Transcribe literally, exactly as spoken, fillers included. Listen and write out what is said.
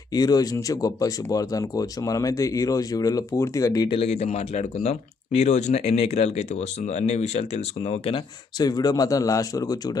ఈ రోజు నుంచి గొప్ప శుభవార్త అనుకోవచ్చు. మనమైతే ఈ రోజు వీడియోలో పూర్తిగా డీటెయిల్గా అయితే మాట్లాడుకుందాం. ఈ రోజున ఎన్ని ఎకరాలకైతే వస్తుందో అన్ని విషయాలు తెలుసుకుందాం, ఓకేనా? సో ఈ వీడియో మాత్రం లాస్ట్ వరకు చూడండి.